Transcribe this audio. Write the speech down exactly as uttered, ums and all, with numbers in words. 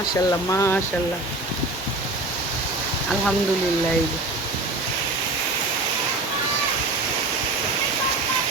মাশাল্লাহ মাশাল্লাহ, আলহামদুলিল্লাহ। এই যে।